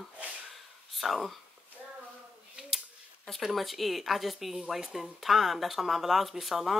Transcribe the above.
So that's pretty much it. I just be wasting time. That's why my vlogs be so long.